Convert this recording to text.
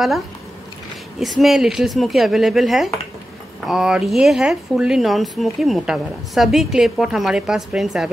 वाला, इसमें little smoky available है। और ये है fully non smoky मोटा वाला। सभी क्ले पॉट हमारे पास फ्रेंड्स।